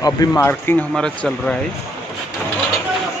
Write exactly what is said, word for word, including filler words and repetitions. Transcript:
अभी मार्किंग हमारा चल रहा है।